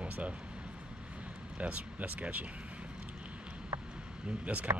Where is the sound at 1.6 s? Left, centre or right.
Right.